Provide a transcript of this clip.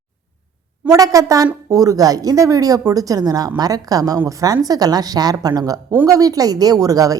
முடக்கத்தான் ஊறுகாய். இந்த வீடியோ பிடிச்சிருந்துன்னா மறக்காமல் உங்கள் ஃப்ரெண்ட்ஸுக்கெல்லாம் ஷேர் பண்ணுங்கள். உங்கள் வீட்டில் இதே ஊறுகாவை